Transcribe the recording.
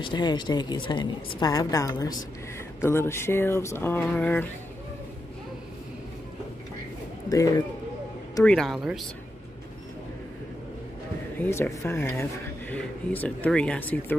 The hashtag is, honey. It's $5. The little shelves are, they're $3. These are $5. These are $3. I see 3.